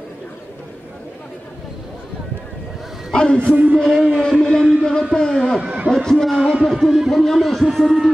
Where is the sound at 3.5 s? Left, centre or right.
Right.